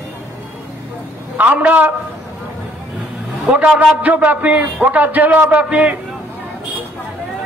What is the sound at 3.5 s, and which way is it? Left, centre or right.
A man's voice, centre.